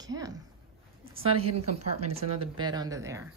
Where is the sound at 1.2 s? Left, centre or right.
Right.